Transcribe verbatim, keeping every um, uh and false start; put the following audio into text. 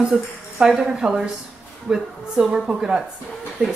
So five different colors with silver polka dots. I think it's